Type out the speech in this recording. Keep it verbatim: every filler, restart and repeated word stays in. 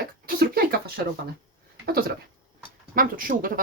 To zrób jajka faszerowane. No to zrobię. Mam tu trzy ugotowane.